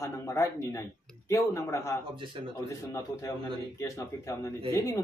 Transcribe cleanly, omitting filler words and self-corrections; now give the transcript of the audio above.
nangma right ni nai. Keu nangmarangha objection na thothe omnani, case na pikthe omnani, jeni.